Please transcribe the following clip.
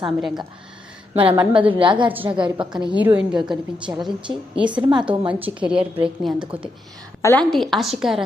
సామిరంగా. మన మన్మధుడు నాగార్జున గారి పక్కన హీరోయిన్గా కనిపించి అలరించి ఈ సినిమాతో మంచి కెరియర్ బ్రేక్ని అందుకుంది. అలాంటి ఆషికా.